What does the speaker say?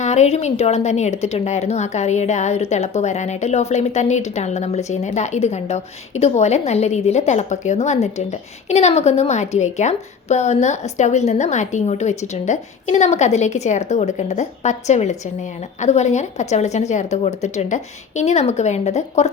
6-7 മിനിറ്റോളം തന്നെ എടുത്തിട്ടുണ്ടായിരുന്നു ആ കറിയുടെ ആ ഒരു തിളപ്പ് വരാനായിട്ട്. ലോ ഫ്ലെയിമിൽ തന്നെ ഇട്ടിട്ടാണല്ലോ നമ്മൾ ചെയ്യുന്നത്. ഇത് കണ്ടോ, ഇതുപോലെ നല്ല രീതിയിൽ തിളപ്പൊക്കെ ഒന്ന് വന്നിട്ടുണ്ട്. ഇനി നമുക്കൊന്ന് മാറ്റി വയ്ക്കാം. ഇപ്പോൾ ഒന്ന് സ്റ്റൗവിൽ നിന്ന് മാറ്റി ഇങ്ങോട്ട് വെച്ചിട്ടുണ്ട്. ഇനി നമുക്കതിലേക്ക് ചേർത്ത് കൊടുക്കേണ്ടത് പച്ച വെളിച്ചെണ്ണയാണ്. അതുപോലെ ഞാൻ പച്ച വെളിച്ചെണ്ണ ചേർത്ത് കൊടുത്തിട്ടുണ്ട്. ഇനി നമുക്ക് വേണ്ടത് കുറച്ച്